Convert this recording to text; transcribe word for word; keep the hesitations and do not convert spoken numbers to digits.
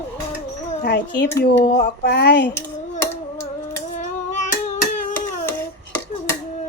ถ่ายคลิปอยู่ออกไป